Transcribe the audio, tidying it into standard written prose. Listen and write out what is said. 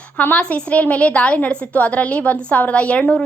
Hamas Israel ಮೇಲೆ ದಾಳಿ ನಡೆಸಿತ್ತು. ಅದರಲ್ಲಿ 1200.